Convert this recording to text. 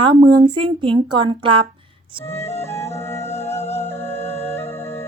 เมืองซิ่งผิงก่อนกลับ